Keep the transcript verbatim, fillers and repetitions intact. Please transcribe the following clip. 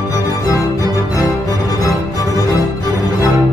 (no speech)